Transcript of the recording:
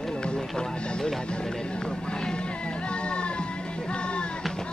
Ano kami kawa ada dulu ada.